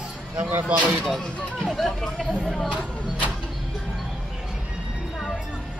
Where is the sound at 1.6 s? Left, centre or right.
Centre.